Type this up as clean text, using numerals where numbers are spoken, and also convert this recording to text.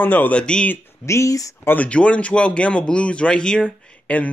Know that these are the Jordan 12 Gamma Blues right here, and